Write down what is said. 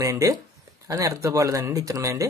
അത് നേരത്തെ പോലെ തന്നെ ഡിറ്റർമിനന്റ്.